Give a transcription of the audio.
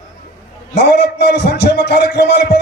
నవరత్నాలు సంక్షేమ కార్యక్రమాలు.